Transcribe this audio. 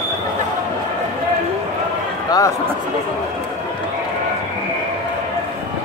Ah.